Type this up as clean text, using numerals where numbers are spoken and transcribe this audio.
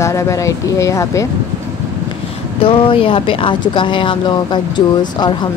ज़्यादा वैरायटी है यहाँ पे। तो यहाँ पे आ चुका है हम लोगों का जूस और हम।